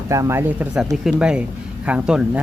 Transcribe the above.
ตามหมายเลขโทรศัพท์ที่ขึ้นไว้ข้างต้นนะ